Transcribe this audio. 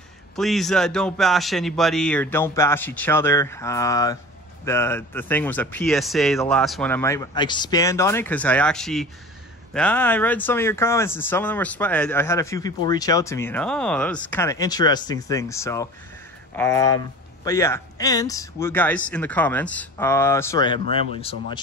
Please don't bash anybody or don't bash each other. The thing was a PSA, the last one. I might expand on it because I actually, yeah, I read some of your comments and some of them were, I had a few people reach out to me and, oh, that was kind of interesting things. So, but yeah, and well, guys, in the comments, sorry I'm rambling so much.